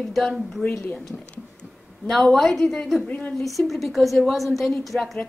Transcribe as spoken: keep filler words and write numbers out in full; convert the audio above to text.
Done brilliantly. Now, why did they do brilliantly? Simply because there wasn't any track record.